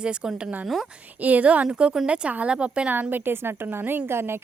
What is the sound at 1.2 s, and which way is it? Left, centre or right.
A woman's voice, centre.